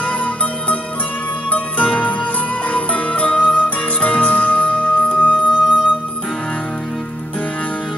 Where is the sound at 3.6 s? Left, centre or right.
Left.